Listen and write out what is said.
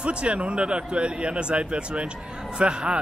FTSE 100 aktuell eher in der Seitwärtsrange verharrt.